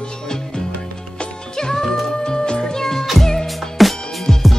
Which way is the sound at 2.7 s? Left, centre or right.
Centre.